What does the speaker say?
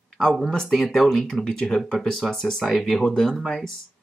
Algumas têm até o link no GitHub para a pessoa acessar e ver rodando, mas.